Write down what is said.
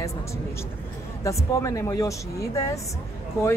Ne znači ništa. Da spomenemo još i IDS, koji